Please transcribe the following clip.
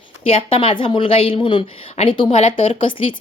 की आत्ता माझा मुलगा येईल म्हणून, आणि तुम्हाला तर कसलीच.